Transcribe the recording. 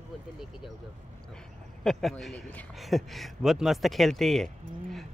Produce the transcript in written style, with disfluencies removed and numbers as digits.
बोलते लेके जाओ जाओ, वही लेके जाओ. बहुत मस्त खेलते है.